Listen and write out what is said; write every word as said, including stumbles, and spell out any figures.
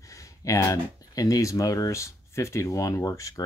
And in these motors, fifty to one works great.